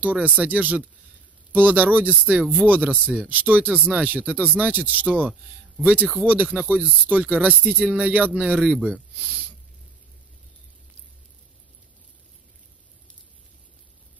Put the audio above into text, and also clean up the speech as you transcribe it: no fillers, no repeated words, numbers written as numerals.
Которая содержит плодородистые водоросли. Что это значит? Это значит, что в этих водах находятся только растительноядные рыбы.